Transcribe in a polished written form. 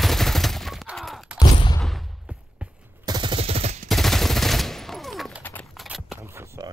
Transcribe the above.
I'm so sorry.